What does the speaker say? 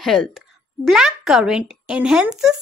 Health. Blackcurrant enhances